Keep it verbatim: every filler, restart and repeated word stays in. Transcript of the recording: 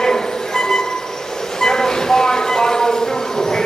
seventy-five five oh two.